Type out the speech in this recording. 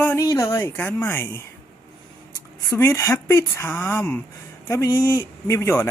ก็นี่เลยการ์ดใหม่ Sweet Happy Time การ์ดใบนี้มีประโยชน์นะ